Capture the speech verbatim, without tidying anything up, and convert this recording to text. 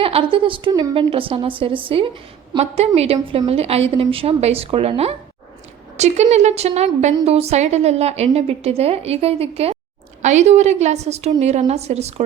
ಅರ್ಧದಷ್ಟು ನಿಂಬೆಹಣ್ಣು ರಸನ ಸೇರಿಸಿ ಮತ್ತೆ ಮೀಡಿಯಮ್ ಫ್ಲೇಮಲ್ಲಿ ಐದು ನಿಮಿಷ ಬೇಯಿಸ್ಕೊಳ್ಳೋಣ. ಚಿಕನ್ ಎಲ್ಲ ಚೆನ್ನಾಗಿ ಬೆಂದು ಸೈಡಲ್ಲೆಲ್ಲ ಎಣ್ಣೆ ಬಿಟ್ಟಿದೆ. ಈಗ ಇದಕ್ಕೆ ಐದೂವರೆ ಗ್ಲಾಸಷ್ಟು ನೀರನ್ನು ಸೇರಿಸ್ಕೊಳ್ಳೋಣ.